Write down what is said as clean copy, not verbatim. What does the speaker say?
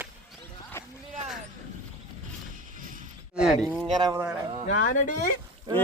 ഞാനടി.